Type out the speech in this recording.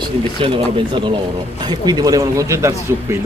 L'investimento che hanno pensato loro e quindi volevano concentrarsi su quello.